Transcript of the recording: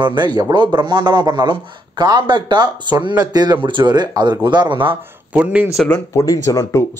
எவ்வளோ பிரம்மாண்டமாக பண்ணாலும் காம்பேக்டாக சொன்ன தேதியில் முடிச்சுவார். அதற்கு உதாரணம் தான் பொன்னியின் செல்வன், பொன்னியின் செல்வன் 2.